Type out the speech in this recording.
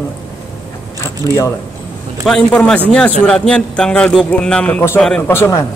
Hak beliau lah. Pak, informasinya suratnya tanggal 26 kemarin. Kekosongan.